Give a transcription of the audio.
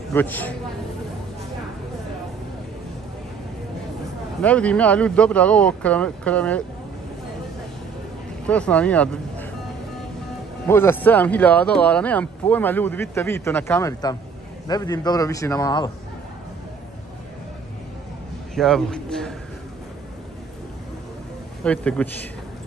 Gucci. Ne vidim ja, ljudi, dobro, ali ovo kada me... To znam ja, možda 7000 dolara, nemam pojma, ljudi, vidite vi to na kameri tam. Ne vidim dobro više na malo. Jebote. Vidite Gucci.